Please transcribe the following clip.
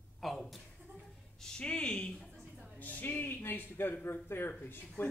Oh, she needs to go to group therapy. She quit.